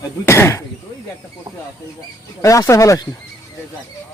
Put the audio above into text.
এই রাস্তায় ফেলাস না।